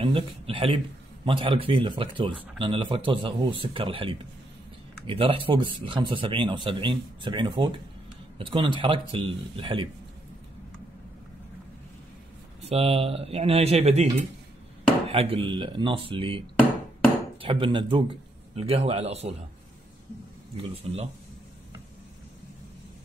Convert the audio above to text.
عندك الحليب ما تحرق فيه الفركتوز، لأن الفركتوز هو سكر الحليب. إذا رحت فوق ال 75 أو 70، 70 وفوق، تكون انت حرقت الحليب. فيعني هاي شيء بديهي حق الناس اللي تحب ان تذوق القهوة على أصولها. نقول بسم الله.